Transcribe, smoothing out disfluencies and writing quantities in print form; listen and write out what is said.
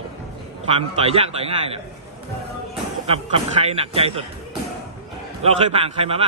ความต่อยยากต่อยง่ายเนี่ย กับใครหนักใจสุด เราเคยผ่านใครมาบ้าง